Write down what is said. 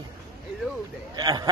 Hello there.